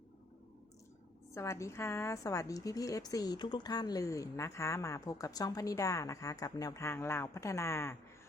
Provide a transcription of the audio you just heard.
สวัสดีค่ะ สวัสดีพี่พี่ FC ทุกๆท่านเลยนะคะ มาพบกับช่องพนิดานะคะ กับแนวทางลาวพัฒนา